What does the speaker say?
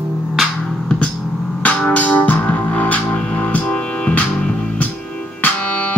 (no speech)